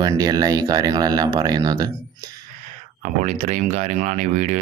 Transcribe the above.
വേണ്ടിയല്ല ഈ കാര്യങ്ങളെല്ലാം പറയുന്നത്. അപ്പോൾ ഇത്രയും കാര്യങ്ങളാണ് ഈ വീഡിയോ.